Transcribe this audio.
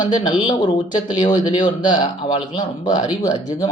வந்து நல்ல ஒரு உச்சத்திலேயோ இதுலேயோ இருந்தால் அவளுக்கெல்லாம் ரொம்ப அறிவு அதிகமாக.